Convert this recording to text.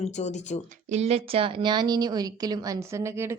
ചോദിച്ചു. ഇല്ലച്ഛാ, ഞാനിനി ഒരിക്കലും അനുസരണക്കേട്.